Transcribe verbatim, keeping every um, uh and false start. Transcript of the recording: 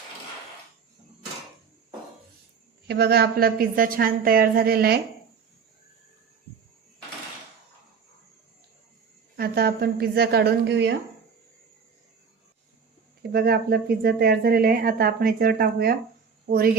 हे बघा, आपला पिझ्झा छान तयार झालेला आहे. आता आपण पिझ्झा काढून घेऊया. हे बघा, आपला पिझ्झा तयार झालेला आहे. आता आपण याच्यावर टाकूया ओरिगॅनो.